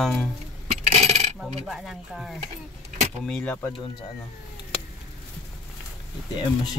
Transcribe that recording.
Magbaba ng car. Pumila pa doon sa ano, ATM machine.